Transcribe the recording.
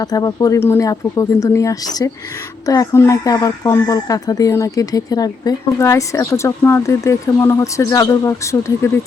আবার পরিমণি আপুকেও কিন্তু নিয়ে আসছে। তো এখন নাকি আবার কম্বল কাঁথা দিয়ে নাকি ঢেকে রাখবে। তো গাইস, এত যত্ন দিয়ে দেখে মনে হচ্ছে জাদুর বাক্স ঢেকে দিচ্ছে।